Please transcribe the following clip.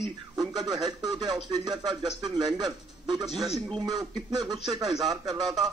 उनका जो head coach है ऑस्ट्रेलिया का जस्टिन लैंगर, वो जब ड्रेसिंग रूम में वो कितने गुस्से का इजहार कर रहा था।